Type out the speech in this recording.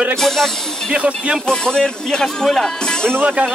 Me recuerda viejos tiempos, joder, vieja escuela. Menuda cagada.